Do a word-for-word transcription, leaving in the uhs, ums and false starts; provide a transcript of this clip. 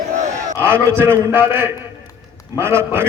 ఆలోచన ఉండాలి. మన భవి.